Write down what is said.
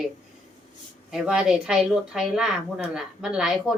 ให้ว่าได้ไถ่รถไถ่ลาหมู่นั่นล่ะ มันหลายคน